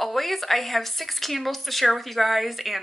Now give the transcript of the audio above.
Always, I have 6 candles to share with you guys and